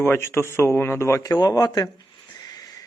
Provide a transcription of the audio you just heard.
Тосолу на 2 кВт.